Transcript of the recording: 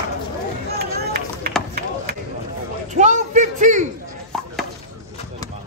12-15.